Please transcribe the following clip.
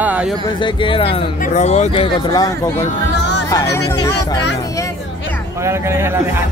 Ah, yo pensé que eran robots que controlaban con... Ay, mexicana. Oiga lo que le dije a la Alejandra.